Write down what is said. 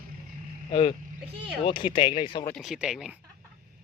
เออ ไปขี้เหรอ โอ้ขี้แตกเลยซ่อมรถจนขี้แตกแม่ง